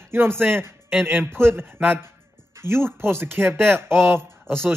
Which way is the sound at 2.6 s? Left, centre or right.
Right.